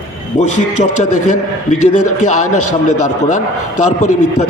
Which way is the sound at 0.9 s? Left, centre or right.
Left.